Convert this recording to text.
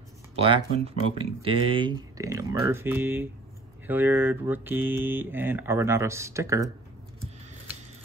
Blackmon from opening day, Daniel Murphy, Hilliard rookie, and Arenado sticker.